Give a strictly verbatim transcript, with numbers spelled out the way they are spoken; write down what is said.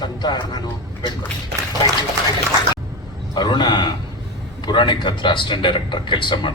ಅಂತ ನಾನು ಬೇಡ್ಕೊತೀನಿ. Thank you, thank you. Aruna Puranik ಹತ್ರ ಅಸಿಸ್ಟೆಂಟ್ ಡೈರೆಕ್ಟರ್ ಕೆಲಸ.